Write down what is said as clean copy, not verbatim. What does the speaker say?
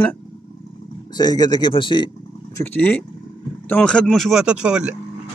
Ça y est، قالت كيف c'est effectué. تو نخدمو نشوفوها تطفى ولا.